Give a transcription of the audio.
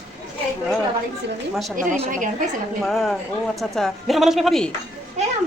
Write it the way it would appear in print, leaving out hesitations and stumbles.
মাশাআল্লাহ মাশাআল্লাহ। মা, ও আচ্ছা আচ্ছা, মেহমান আসবে ভাবি? হ্যাঁ।